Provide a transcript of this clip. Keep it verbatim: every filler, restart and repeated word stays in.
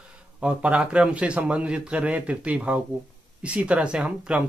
और पराक्रम से संबंधित कर रहे हैं तृतीय भाव को। इसी तरह से हम क्रम।